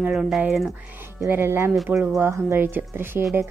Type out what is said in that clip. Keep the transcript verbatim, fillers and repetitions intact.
ഉണ്ടായിരുന്നു. ഇവരെല്ലാം ഇപ്പോൾ വിവാഹം കഴിച്ചു. തൃഷയുടെ.